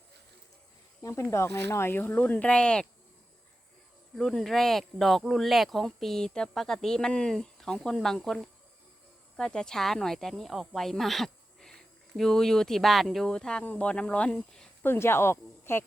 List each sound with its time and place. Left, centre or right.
1.0 s speech: left; by 2.8 s centre
4.2 s speech: centre
14.8 s speech: left